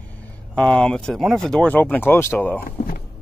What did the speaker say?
I wonder if the door's open and closed still, though.